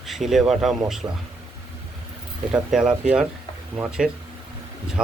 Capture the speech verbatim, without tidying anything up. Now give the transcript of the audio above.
শিলে বাটা মশলা, এটা তেলাপিয়ার মাছের।